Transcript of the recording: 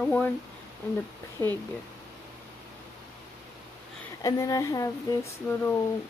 One and a pig. And then I have this little